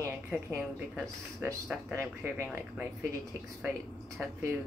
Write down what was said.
And cooking because there's stuff that I'm craving, like my Foodie Takes Flight tofu.